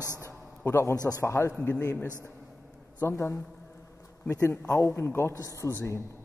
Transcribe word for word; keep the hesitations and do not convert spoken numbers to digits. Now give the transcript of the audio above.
Oder ob uns das Verhalten genehm ist, sondern mit den Augen Gottes zu sehen.